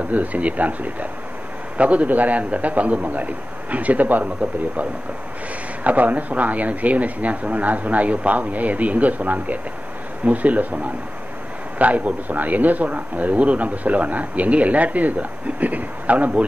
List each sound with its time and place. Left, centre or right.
0.1 s speech: right
5.9 s speech: right